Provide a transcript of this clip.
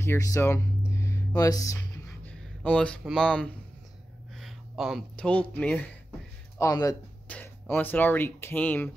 Here, so unless my mom told me that unless it already came.